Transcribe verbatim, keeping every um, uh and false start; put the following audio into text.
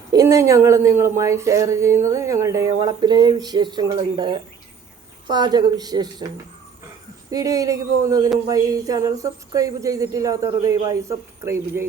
ഇന്ന് ഞങ്ങൾ നിങ്ങളുമായി ഷെയർ ചെയ്യുന്നത് ഞങ്ങളുടെ വളപ്പിലെ വിശേഷങ്ങളുണ്ട്, പാചക വിശേഷങ്ങൾ. വീഡിയോയിലേക്ക് പോകുന്നതിന് മുമ്പായി ഈ ചാനൽ സബ്സ്ക്രൈബ് ചെയ്തിട്ടില്ലാത്തവർ ദയവായി സബ്സ്ക്രൈബ് ചെയ്യുക.